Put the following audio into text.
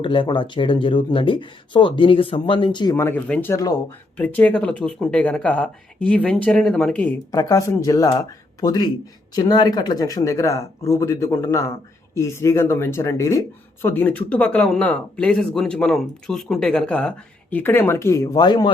లేకుండా చేయడం జరుగుతుందండి. సో దీనికి సంబంధించి మనకి వెంచర్లో ప్రత్యేకతలు చూసుకుంటే గనక ఈ వెంచర్ అనేది మనకి ప్రకాశం జిల్లా పొదిలి చిన్నారికట్ల జంక్షన్ దగ్గర రూపుదిద్దుకుంటున్న ఈ శ్రీగంధం వెంచర్ అండి ఇది. సో దీని చుట్టుపక్కల ఉన్న ప్లేసెస్ గురించి మనం చూసుకుంటే గనక ఇక్కడే మనకి వాయు.